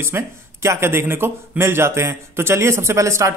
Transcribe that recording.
इसमें क्या क्या देखने को मिल जाते हैं। तो चलिए सबसे पहले स्टार्ट।